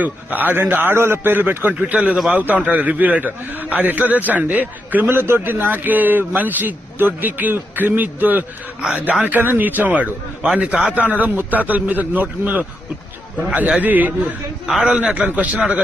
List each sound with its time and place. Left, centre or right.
0.0 s a man's voice: right
14.7 s a man's voice: centre
14.9 s a man's voice: right